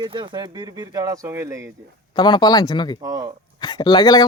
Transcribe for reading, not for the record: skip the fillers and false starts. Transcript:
সেই বীর বীর কাড়ার সঙ্গে লেগেছে। তার মানে পালাইছে নাকি? হ্যাঁ। লাগে লাগে।